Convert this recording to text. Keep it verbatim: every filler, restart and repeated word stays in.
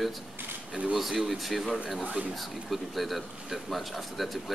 And he was ill with fever and he couldn't he couldn't play that, that much. After that he played.